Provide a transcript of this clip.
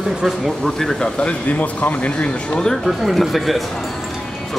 First, rotator cuff. That is the most common injury in the shoulder. First thing we do is like this. So